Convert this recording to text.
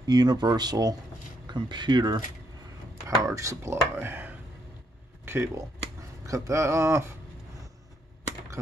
Universal computer power supply cable. Cut that off. Cut